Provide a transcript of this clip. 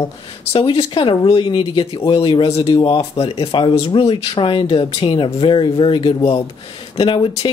So we just kind of really need to get the oily residue off, but if I was really trying to obtain a very, very good weld, then I would take